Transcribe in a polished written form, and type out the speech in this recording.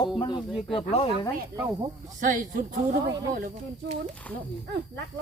มันเกือบร้อยเลยนะ 96 ใส่ 00 หรือบ่ ร้อยแล้วบ่ 00 เนาะ หลัก